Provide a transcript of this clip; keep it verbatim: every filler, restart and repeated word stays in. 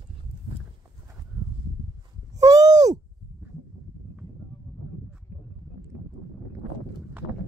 Woo!